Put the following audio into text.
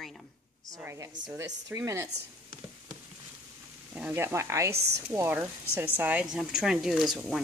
Them. So that's 3 minutes. And I've got my ice water set aside. I'm trying to do this with one.